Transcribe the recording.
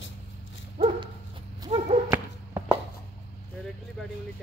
They're literally batting only.